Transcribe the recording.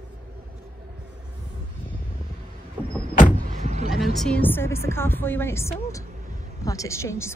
We'll MOT and service the car for you when it's sold. Part exchange is